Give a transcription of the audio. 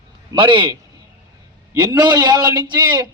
మరి ఎన్నో ఏళ్ల నుంచి.